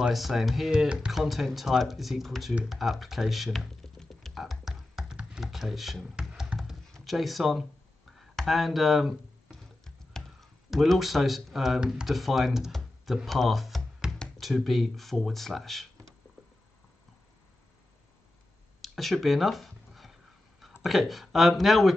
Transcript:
By saying here content type is equal to application JSON, and we'll also define the path to be forward slash. That should be enough. Okay, now we've